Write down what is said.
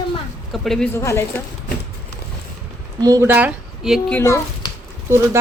कपडे भिजू घालायचं. मूग डाळ 1 किलो, तूर.